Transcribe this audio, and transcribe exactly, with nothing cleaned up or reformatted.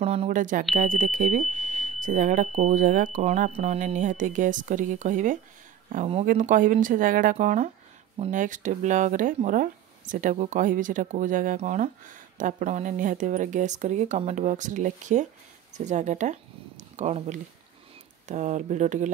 ଆପଣମାନଙ୍କୁ ଗୋଟେ ଜାଗା ଆଜି ଦେଖେଇବି। ସେ ଜାଗାଟା କେଉଁ ଜାଗା କ'ଣ, ଆପଣମାନେ ନିହାତି ଗେସ୍ କରିକି କହିବେ। ଆଉ ମୁଁ କିନ୍ତୁ କହିବିନି ସେ ଜାଗାଟା କ'ଣ। ମୁଁ ନେକ୍ସଟ ବ୍ଲଗ୍ରେ ମୋର ସେଟାକୁ କହିବି, ସେଇଟା କେଉଁ ଜାଗା କ'ଣ। ତ ଆପଣମାନେ ନିହାତି ଭାବରେ ଗେସ୍ କରିକି କମେଣ୍ଟ ବକ୍ସରେ ଲେଖିବେ ସେ ଜାଗାଟା କ'ଣ ବୋଲି। ତ ଭିଡ଼ିଓଟିକୁ।